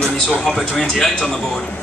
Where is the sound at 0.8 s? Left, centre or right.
Centre.